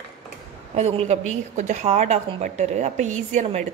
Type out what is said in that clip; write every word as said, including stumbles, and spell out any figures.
அது உங்களுக்கு அப்படி கொஞ்சம் ஹார்ட் ஆகும் பட்டரு. அப்போ ஈஸியாக நம்ம எடுத்து.